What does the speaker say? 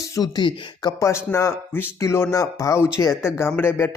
સુધી કપાસના 20 કિલોના ભાવ છે તે ગામડે બેઠા.